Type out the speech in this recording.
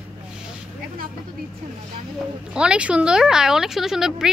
অনেক সুন্দর আর অনেক সুন্দর সুন্দর।